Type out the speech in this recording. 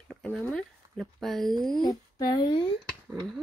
Look at Mama. ល្ពៅ ល្ពៅ។